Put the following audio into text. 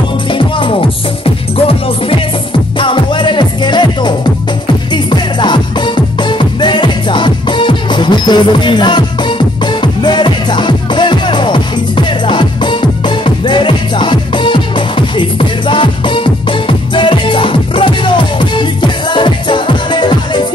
Continuamos con los pies a mover el esqueleto. Izquierda, derecha. Seguite le velina. Derecha, de nuevo, izquierda, derecha, izquierda, derecha, rápido, izquierda, derecha, dale, dale.